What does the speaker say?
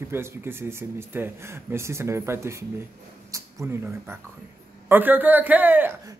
Qui peut expliquer ce mystère. Mais si ça n'avait pas été filmé, vous ne l'aurez pas cru. Ok.